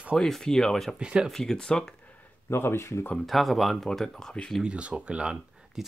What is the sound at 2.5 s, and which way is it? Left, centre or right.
Speech, left.